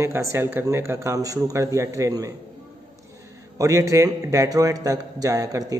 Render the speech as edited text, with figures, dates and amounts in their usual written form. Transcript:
का, सेल करने का काम शुरू कर दिया ट्रेन में। और ये ट्रेन डेट्रॉयट तक जाया करती।